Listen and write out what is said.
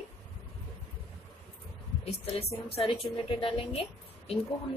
इस तरह से हम सारी चुन्नटें डालेंगे। इनको हम।